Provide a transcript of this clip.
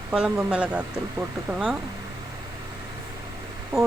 குழம்பு மிளகாத்தூள் போட்டுக்கலாம்.